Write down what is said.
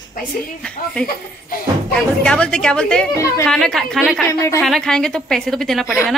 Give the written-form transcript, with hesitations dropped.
क्या बोलते, क्या बोलते? खाना खाएंगे तो पैसे तो भी देना पड़ेगा ना.